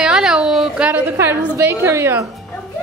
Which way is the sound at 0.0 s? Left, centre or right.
Centre.